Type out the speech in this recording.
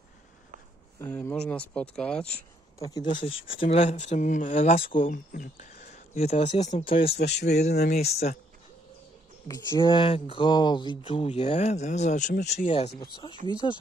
Można spotkać. Taki dosyć w tym lasku, gdzie teraz jestem, to jest właściwie jedyne miejsce, gdzie go widuję. Zaraz zobaczymy, czy jest, bo coś widzę, że